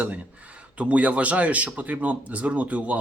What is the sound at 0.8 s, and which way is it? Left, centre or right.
Speech, right.